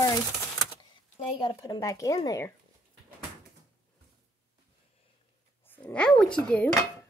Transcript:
Now you got to put them back in there. So now what you do